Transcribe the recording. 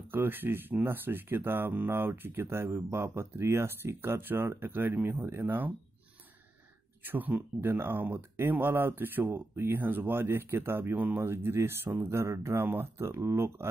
کٲشرِچ نثرٕچ کِتاب ناوچہِ کِتابہِ باپتھ ریاستی کلچرل اکیڈمی ہُنٛد انعام چھُکھ دِنہٕ آمُت۔ اَمہِ علاوٕ تہِ چھِ یِہٕنٛز واریاہ کِتاب، یِمن منٛز گرٛیٖسۍ سُنٛد گرٕ ڈرامہ تہٕ لُکھ۔